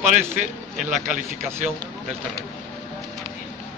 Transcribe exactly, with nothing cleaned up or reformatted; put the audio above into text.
Aparece en la calificación del terreno.